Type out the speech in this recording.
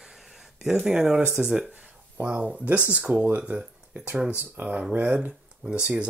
The other thing I noticed is that while this is cool, that it turns red when the seat is